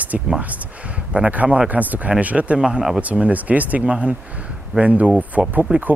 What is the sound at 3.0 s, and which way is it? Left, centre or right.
Speech, right.